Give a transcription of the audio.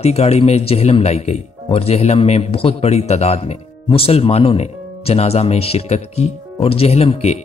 गाड़ी में जहलम लाई गई और जहलम में बहुत बड़ी तादाद में मुसलमानों ने जनाजा में शिरकत की और जहलम के